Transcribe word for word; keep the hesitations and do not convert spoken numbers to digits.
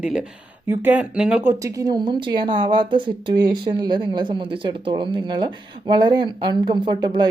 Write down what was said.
You can നിങ്ങൾക്ക് ഒറ്റയ്ക്ക് ഇനി ഒന്നും ചെയ്യാനാവാത്ത സിറ്റുവേഷനിൽ നിങ്ങളെ സംബന്ധിച്ചിടത്തോളം നിങ്ങൾ വളരെ അൺകംഫർട്ടബിൾ.